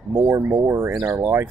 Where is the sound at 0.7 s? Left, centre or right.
Right.